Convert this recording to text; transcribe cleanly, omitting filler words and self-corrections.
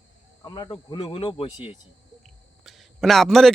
আমরা একটু ঘন ঘন বসিয়েছি। মানে আপনার।